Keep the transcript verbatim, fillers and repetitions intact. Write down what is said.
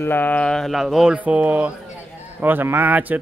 La, la Adolfo, o sea, Mache.